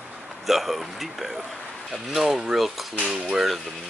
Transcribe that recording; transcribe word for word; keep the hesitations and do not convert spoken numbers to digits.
The Home Depot. I have no real clue where the